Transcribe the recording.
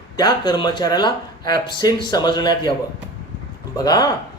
त्या कर्मचाऱ्याला ॲबसेंट समजण्यात यावं. बघा.